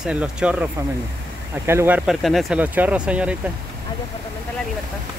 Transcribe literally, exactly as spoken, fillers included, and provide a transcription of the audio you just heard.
En Los Chorros, familia. ¿A qué lugar pertenece Los Chorros, señorita? Al Departamento de la Libertad.